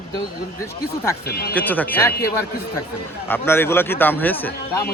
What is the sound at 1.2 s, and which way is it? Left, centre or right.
Speech, left.